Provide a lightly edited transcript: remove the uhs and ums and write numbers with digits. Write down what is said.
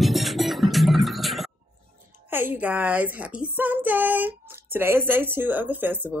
Hey you guys, happy Sunday. Today is day 2 of the festival.